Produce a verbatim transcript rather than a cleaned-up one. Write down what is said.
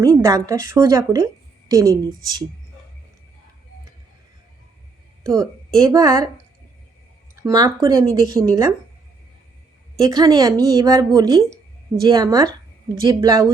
আমি দাগটা সোজা করে টেনে নিচ্ছি। তো এবার মাপ করে আমি দেখে নিলাম। এখানে আমি এবার বলি যে আমার যে ব্লাউজ।